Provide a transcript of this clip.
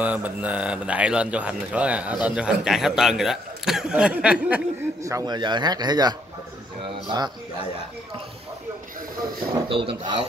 Mình đại lên cho Thành sửa nè, ở tên cho Thành chạy hết trơn rồi đó. Xong rồi giờ hát rồi thấy chưa? Đó. Dạ dạ. Tu Tam Tạo.